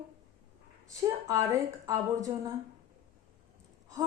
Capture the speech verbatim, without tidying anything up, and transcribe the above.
সে আরেক আবর্জনা।